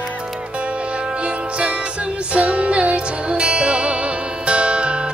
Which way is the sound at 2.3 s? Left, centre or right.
Right.